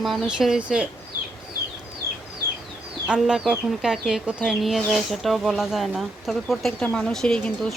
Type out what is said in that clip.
মানুষের হয়েছে আল্লাহ কখন কাকে কোথায় নিয়ে যায় সেটাও বলা যায় না। তবে প্রত্যেকটা মানুষেরই কিন্তু।